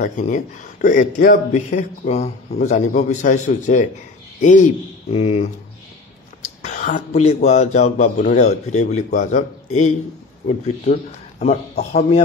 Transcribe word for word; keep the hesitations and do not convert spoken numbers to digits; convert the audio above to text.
কথাখিনিয়ে। তো এতিয়া বিশেষ মই জানিব বিচাৰিছোঁ যে এই শাক বুলি কোৱা যাওক বা বনৰীয়া উদ্ভিদেই বুলি কোৱা যাওক, এই উদ্ভিদটোৰ আমাৰ অসমীয়া।